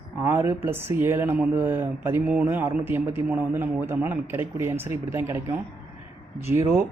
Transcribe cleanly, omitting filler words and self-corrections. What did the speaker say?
6 plus 7 நம்ம வந்து 13, 683 வந்து நம்ம ஊற்றோம்னா நமக்கு கிடைக்கக்கூடிய ஆன்சர் இப்படி தான் கிடைக்கும். 0.